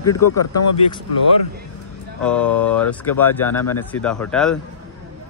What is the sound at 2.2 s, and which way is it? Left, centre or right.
Speech, centre.